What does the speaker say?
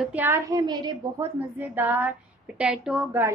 तो तैयार है मेरे बहुत मज़ेदार पोटैटो गार्लिक।